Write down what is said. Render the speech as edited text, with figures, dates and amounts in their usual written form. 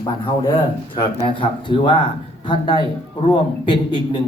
บ้านเฮาเด้อ ครับ นะครับ ถือว่าท่านได้ร่วมเป็นอีกหนึ่ง